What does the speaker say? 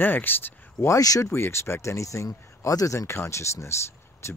Next, why should we expect anything other than consciousness to